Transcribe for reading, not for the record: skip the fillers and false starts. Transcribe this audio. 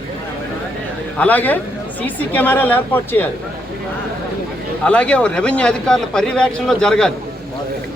అలాగే సీసీ కెమెరాలు ఏర్పాటు చేయాలి. అలాగే రెవెన్యూ అధికారుల పర్యవేక్షణలో జరగాలి.